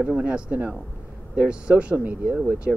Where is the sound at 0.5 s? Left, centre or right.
Right.